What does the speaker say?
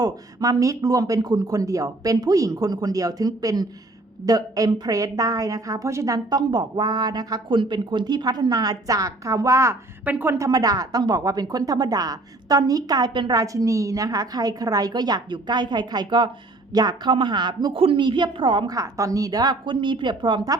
มา mix รวมเป็นคุณคนเดียว เป็นผู้หญิงคนคนเดียวถึงเป็น The Empress ได้นะคะ เพราะฉะนั้นต้องบอกว่านะคะ คุณเป็นคนที่พัฒนาจากคำว่าเป็นคนธรรมดา ต้องบอกว่าเป็นคนธรรมดา ตอนนี้กลายเป็นราชินีนะคะ ใครๆก็อยากอยู่ใกล้ใคร ๆ ก็อยากเข้ามาหา คุณมีเพียบพร้อมค่ะ ตอนนี้เด้อคุณมีเพียบพร้อมถ้า